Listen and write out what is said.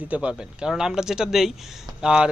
দিতে পারবেন, কারণ আমরা যেটা দেই আর।